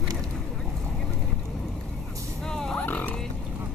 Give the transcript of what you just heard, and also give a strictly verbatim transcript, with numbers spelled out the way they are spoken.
Ja, det.